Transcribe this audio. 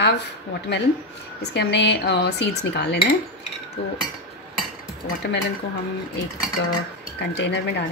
Watermelon, इसके हमने seeds निकाल लेने हैं। तो वाटरमेलन को हम एक कंटेनर में डालें।